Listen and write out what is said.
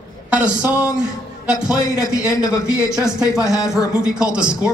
Had a song that played at the end of a VHS tape I had for a movie called The Scorpion.